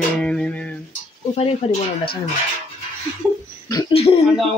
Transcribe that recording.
O phari phari bono da thani.